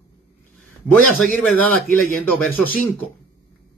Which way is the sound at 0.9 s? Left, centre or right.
Centre.